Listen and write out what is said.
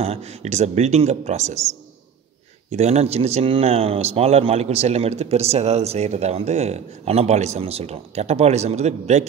It is a building up process. இது வேணால் சின்ன சின்ன ஸ்மாலர் மாலிகூல்ஸ் எல்லாம் எடுத்து பெருசாக ஏதாவது செய்கிறத வந்து அனபாலிசம்னு சொல்கிறோம். கெட்டபாலிசம்ன்றது பிரேக்கிங்.